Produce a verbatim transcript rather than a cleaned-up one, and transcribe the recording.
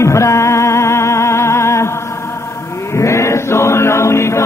Prats, que son la única.